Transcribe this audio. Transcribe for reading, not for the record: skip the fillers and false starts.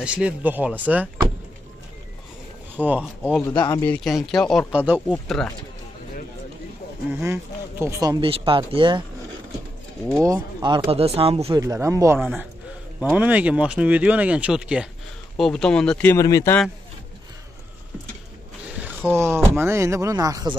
Ishlaydi xudo xolasa. Xo'p, oldida amerikanka, orqada Optra. 95 partiya. O, orqada sambuferlar ham bor mana. Mana nima ekan, mashina yuvadigan ekan cho'tka. Xo'p, bu tomonda temir metan. Xo'p, mana endi buni narxi.